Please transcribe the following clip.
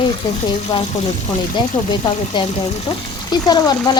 Save ಮಾಡ್ಕೊಂಡು ಇಟ್ಕೊಂಡಿದ್ದೆ. So ಬೇಕಾಗುತ್ತೆ ಅಂತ ಹೇಳ್ಬಿಟ್ಟು ಈ ಸಲ.